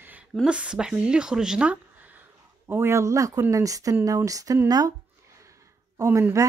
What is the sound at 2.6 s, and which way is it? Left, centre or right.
Speech, right.